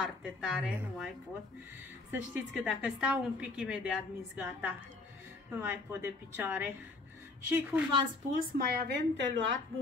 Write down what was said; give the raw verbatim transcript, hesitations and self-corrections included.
Foarte tare, nu mai pot. Să știți că dacă stau un pic, imediat mi-s gata. Nu mai pot de picioare. Și cum v-am spus, mai avem de luat.